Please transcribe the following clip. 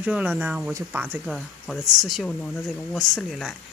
热了呢，我就把这个我的刺绣挪到这个卧室里来。